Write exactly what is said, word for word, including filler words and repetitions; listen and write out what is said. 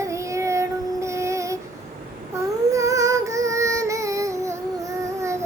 വീഴണുണ്ട്. അങ്ങകലെ.